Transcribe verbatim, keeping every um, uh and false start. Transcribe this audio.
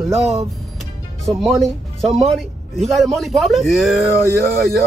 Love, some money, some money. You got a money problem? Yeah, yeah, yeah.